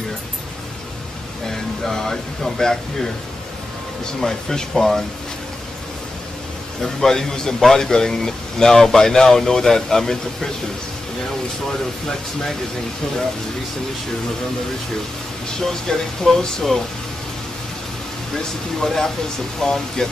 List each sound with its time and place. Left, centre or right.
1.5 s speech: centre
6.8 s speech: centre
15.6 s speech: centre
18.3 s speech: centre